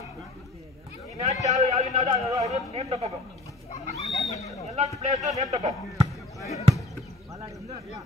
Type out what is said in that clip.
ಈ ಮ್ಯಾಚ್ ಯಾರು ಯಾವ ವಿನ್ ಆದ ಅವರು ನೇಮ್ ತಗೋಬೇಕು. ಎಲ್ಲ ಪ್ಲೇಯರ್ಸ್ ನೇಮ್ ತಗೋ.